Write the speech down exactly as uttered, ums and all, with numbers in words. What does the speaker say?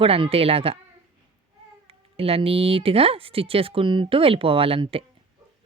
కూడా అంతే, ఇలాగా ఇలా నీట్గా స్టిచ్ చేసుకుంటూ వెళ్ళిపోవాలి అంతే.